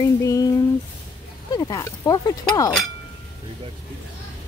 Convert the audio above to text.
Green beans. Look at that. 4 for 12. $3 a piece.